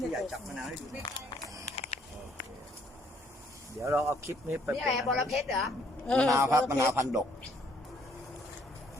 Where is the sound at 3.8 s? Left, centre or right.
Right.